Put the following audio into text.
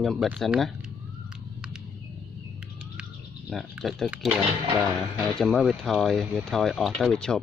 ខ្ញុំបិទសិនណាណាចុចទៅគៀងបាទហើយចាំមើលវាថយអស់ទៅវាឈប់។